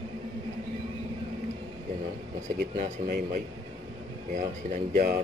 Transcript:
Yan o, nasa gitna si Maymay. May hawak silang.